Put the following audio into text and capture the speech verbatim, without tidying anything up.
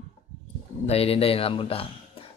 Đây, đến đây là năm bốn tám.